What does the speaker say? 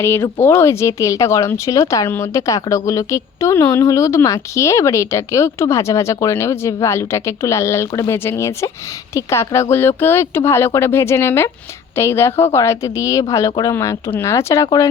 আর এর উপর ওই যে তেলটা গরম ছিল তার মধ্যে কাঁকড়াগুলোকে একটু নুন হলুদ মাখিয়ে এবার এটাকেও একটু ভাজা ভাজা করে নেবে। যেভাবে আলুটাকে একটু লাল লাল করে ভেজে নিয়েছে, ঠিক কাঁকড়াগুলোকেও একটু ভালো করে ভেজে নেবে। তো এই দেখো কড়াইতে দিয়ে ভালো করে মা একটু নাড়াচাড়া করে।